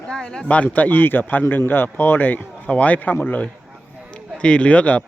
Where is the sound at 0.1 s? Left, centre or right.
Centre; by 3.5 s left.